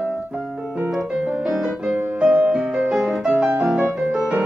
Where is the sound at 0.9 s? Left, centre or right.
Centre.